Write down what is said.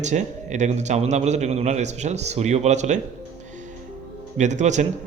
এটা কিন্তু চামচ না বলে এটা কিন্তু ওনার স্পেশাল ছুরিও বলা চলে। দেখতে পাচ্ছেন।